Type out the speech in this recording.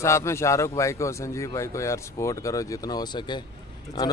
साथ में शाहरुख भाई को, संजीव भाई को यार सपोर्ट करो जितना हो सके।